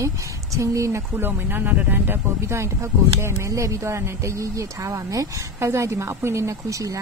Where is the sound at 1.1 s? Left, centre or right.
Right.